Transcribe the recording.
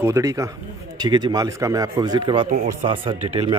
गोदड़ी का। ठीक है जी, माल इसका मैं आपको विज़िट करवाता हूँ और साथ साथ डिटेल में।